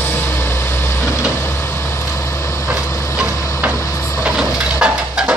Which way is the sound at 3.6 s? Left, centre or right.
Centre.